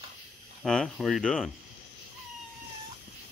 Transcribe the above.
Huh? What are you doing?